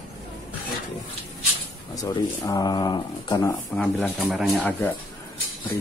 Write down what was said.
Sorry, karena pengambilan kameranya agak ngeri.